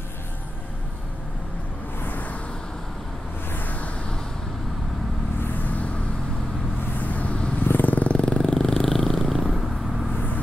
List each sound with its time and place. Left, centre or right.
2.0 s a sound: left
3.5 s music: left
5.4 s vehicle: left
7.0 s vehicle: left; by 9.7 s centre